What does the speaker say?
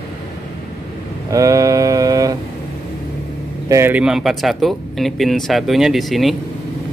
T541, ini pin satunya di sini.